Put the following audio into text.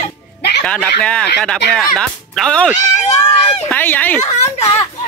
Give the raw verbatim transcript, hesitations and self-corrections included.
Ca đập nha, ca đập nha, đập. Trời ơi. Hay vậy.